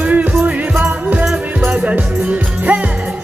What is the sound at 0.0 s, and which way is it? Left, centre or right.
Music, right.